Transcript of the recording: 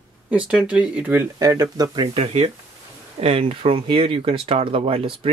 Instantly it will add up the printer here, and from here you can start the wireless print.